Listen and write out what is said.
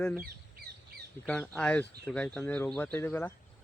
ને એ કારણ આવ્યો છું. તો ગાઈસ, તમને રોડ બતાવી દો પહેલાં.